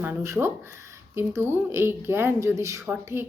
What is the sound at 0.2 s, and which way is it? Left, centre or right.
A woman's voice, right.